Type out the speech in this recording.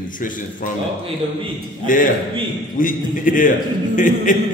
Nutrition from it. Okay, the wheat. Yeah. Wheat. Wheat. Yeah.